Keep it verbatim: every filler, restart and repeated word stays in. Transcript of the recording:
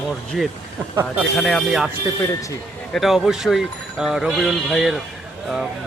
মসজিদ, আহ, যেখানে আমি আসতে পেরেছি, এটা অবশ্যই আহ, রবিউল ভাইয়ের আহ,